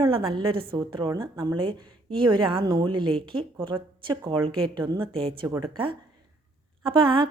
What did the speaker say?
ഉള്ള നല്ലൊരു സൂത്രമാണ് നമ്മൾ ഈ ഒരു ആ നൂലിലേക്ക് കുറച്ച് കോൾഗേറ്റ് ഒന്ന് തേച്ച് കൊടുക്കുക. അപ്പോൾ ആ